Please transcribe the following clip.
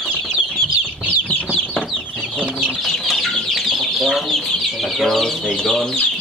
Pacquiao, Saigon.